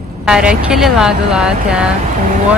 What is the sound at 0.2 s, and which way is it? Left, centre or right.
Speech, centre.